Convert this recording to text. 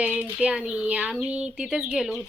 जयंती आणि आम्ही तिथेच गेलो होतो.